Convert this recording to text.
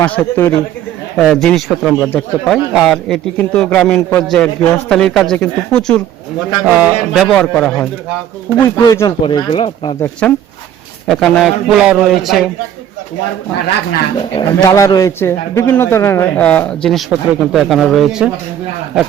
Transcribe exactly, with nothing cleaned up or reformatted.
বাঁশের তৈরি আহ, জিনিসপত্র আমরা দেখতে পাই। আর এটি কিন্তু গ্রামীণ পর্যায়ের গৃহস্থালির কাজে কিন্তু প্রচুর আহ, ব্যবহার করা হয়, খুবই প্রয়োজন পড়ে এগুলো। আপনারা দেখছেন এখানে কোলা রয়েছে, ডালা রয়েছে, বিভিন্ন ধরনের আহ, জিনিসপত্র কিন্তু এখানে রয়েছে।